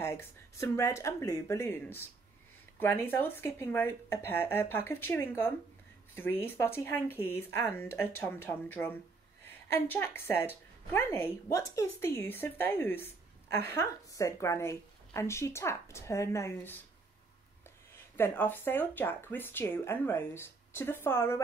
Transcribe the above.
Pegs, some red and blue balloons, Granny's old skipping rope, a pack of chewing gum, three spotty hankies and a tom-tom drum. And Jack said, "Granny, what is the use of those?" "Aha," said Granny, and she tapped her nose. Then off sailed Jack with Stu and Rose to the faraway